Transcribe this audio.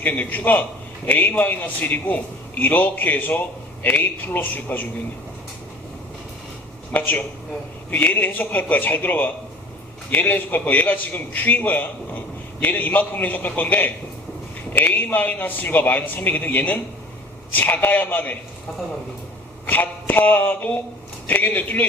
있겠네. Q가 a-1이고 이렇게 해서 a 플러스 1까지 오겠네. 맞죠? 네. 얘를 해석할 거야. 잘 들어봐. 얘를 해석할 거야. 얘가 지금 Q인 거야. 얘를 이만큼을 해석할 건데 a-1과 마이너스 3이거든. 얘는 작아야만 해. 같아도 안 되죠. 같아도 되겠네. 뚫려.